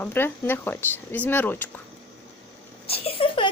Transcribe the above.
Добре, не хочеш. Візьми ручку.